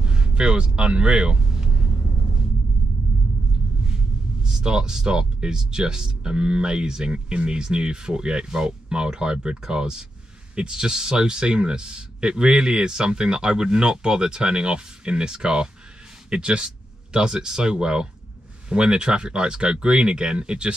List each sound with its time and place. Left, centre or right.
0.0 s vehicle: right
3.8 s a sound: centre
5.4 s speech: centre